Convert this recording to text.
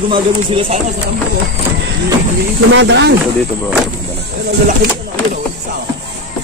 Gumagano sila sa ano, sa tambo. Dumadaan. Dito, bro. Ayun, ang lalaki nila, ayun, oh, isa.